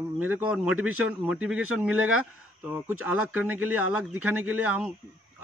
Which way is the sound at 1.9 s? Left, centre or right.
Right.